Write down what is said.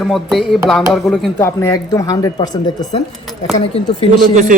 মধ্যে এই ব্লান্ডারগুলো কিন্তু আপনি একদম 100% দেখতেছেন। এখানে কিন্তু ফিনিশিং।